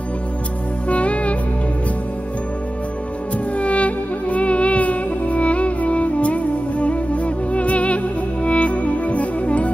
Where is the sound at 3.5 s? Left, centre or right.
Left.